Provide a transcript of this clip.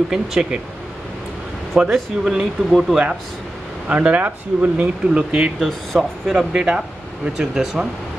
You can check it. For this, you will need to go to apps. Under apps, you will need to locate the software update app, which is this one.